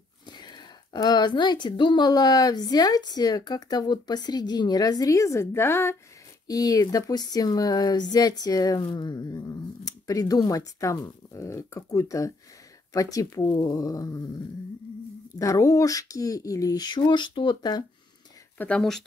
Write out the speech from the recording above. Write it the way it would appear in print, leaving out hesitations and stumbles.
Знаете, думала взять, как-то вот посередине разрезать, да, и, допустим, взять, придумать там какую-то по типу дорожки или еще что-то, потому что